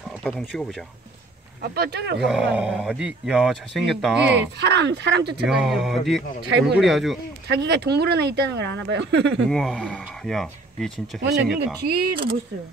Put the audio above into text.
아빠도 한번 찍어보자. 아빠 저기로 가보라니까요. 야, 니, 야, 잘생겼다. 예, 사람 쫓아다녀요. 야, 니 얼굴이 잘 보려고. 아주 자기가 동물원에 있다는 걸 아나 봐요. 우와, 야, 니 진짜 근데 잘생겼다. 뒤도 멋있어요.